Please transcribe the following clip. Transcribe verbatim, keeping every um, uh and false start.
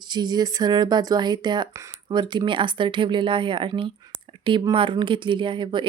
जी सरळ बाजू आहे त्यावरती मी अस्तर ठेवलेला आहे आणि टीप मारून घेतलेली आहे व.